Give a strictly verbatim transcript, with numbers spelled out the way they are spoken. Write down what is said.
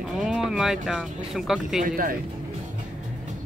Ой, майта. В общем, коктейли.